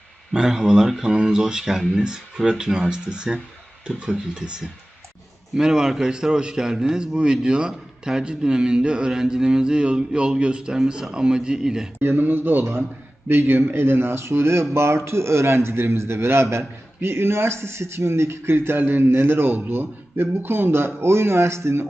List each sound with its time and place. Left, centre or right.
0.3 s a man's voice: centre
11.9 s speech: right